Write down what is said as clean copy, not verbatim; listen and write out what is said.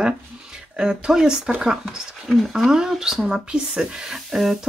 To jest taka, a tu są napisy. To